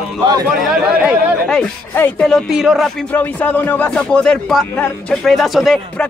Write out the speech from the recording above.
Ey, ey, ey, te lo tiro rap improvisado, no vas a poder parar, che pedazo de.